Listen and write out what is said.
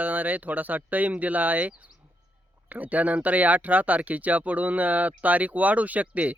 जाणार आहे. थोडासा टाईम दिला आहे. त्यानंतर या 18 तारखेच्या पुढून तारीख वाढू शकते.